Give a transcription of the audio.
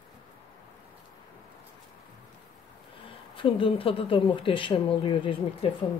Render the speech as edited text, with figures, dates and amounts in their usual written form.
Fındığın tadı da muhteşem oluyor, irmikle fındık.